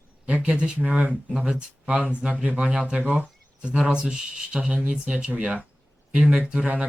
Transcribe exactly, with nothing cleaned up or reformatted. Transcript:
Jak kiedyś miałem nawet fun z nagrywania tego, to teraz już szczerze nic nie czuję. Filmy, które